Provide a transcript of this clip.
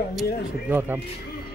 สุดยอดครับ